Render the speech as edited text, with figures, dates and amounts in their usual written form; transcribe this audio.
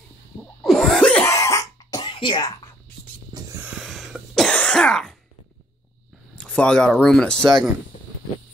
Yeah. Fog out of room in a second.